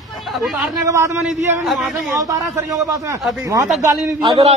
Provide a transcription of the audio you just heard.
उतारने के बाद में नहीं दिए मैंने, वहां से वहां उतारा सरियों के पास में, वहां तक गाली नहीं दी। अगर।